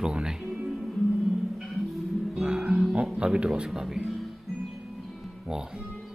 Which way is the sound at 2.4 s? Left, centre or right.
Centre.